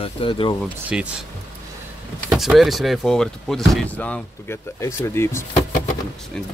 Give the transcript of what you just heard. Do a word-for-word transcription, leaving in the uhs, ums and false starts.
Third row of the seats. It's very straightforward to put the seats down to get the extra deep in.